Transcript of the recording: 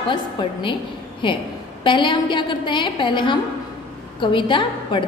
वापस पढ़ने हैं। पहले हम क्या करते हैं, पहले हम कविता पढ़ते।